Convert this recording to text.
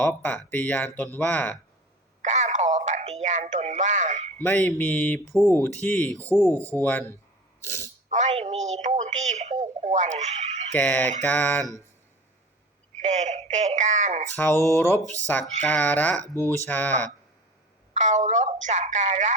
ปฏิญาณตนว่า ข้าขอปฏิญาณตนว่า ไม่มีผู้ที่คู่ควร ไม่มีผู้ที่คู่ควร แก่การ แก่การ เคารพสักการะบูชา เคารพสักการะ